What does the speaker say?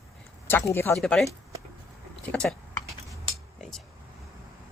চাটনি দিয়ে খাওয়া যেতে পারে, ঠিক আছে? এই যে।